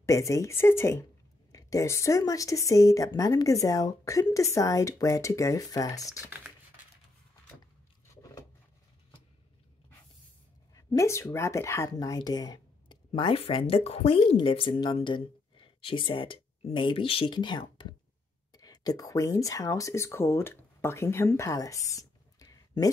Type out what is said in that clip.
busy city. There's so much to see that Madame Gazelle couldn't decide where to go first. Miss Rabbit had an idea. "My friend the Queen lives in London," she said. "Maybe she can help." The Queen's house is called Buckingham Palace. Miss